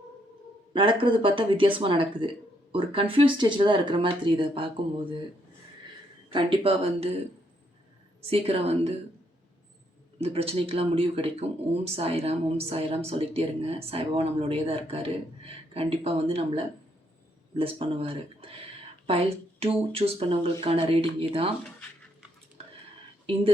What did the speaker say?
நடக்கிறது பார்த்தா வித்தியாசமாக நடக்குது. ஒரு கன்ஃபியூஸ் ஸ்டேஜில் தான் இருக்கிற மாதிரி தெரியுது அதை பார்க்கும்போது. கண்டிப்பாக வந்து சீக்கிரம் வந்து இந்த பிரச்சனைக்கெல்லாம் முடிவு கிடைக்கும். ஓம் சாய்ராம், ஓம் சாய்ராம் சொல்லிக்கிட்டே இருங்க. சாய்பாபா நம்மளோடய தான் இருக்கார். கண்டிப்பாக வந்து நம்மளை ப்ளஸ் பண்ணுவார். பைல் 2 சூஸ் பண்ணவங்களுக்கான ரீடிங் தான் இந்த.